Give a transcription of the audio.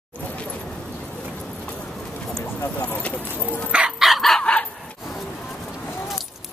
I mean, it's nothing I'm gonna put.